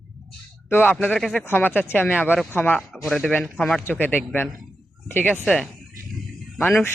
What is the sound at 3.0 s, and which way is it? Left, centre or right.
Speech, centre.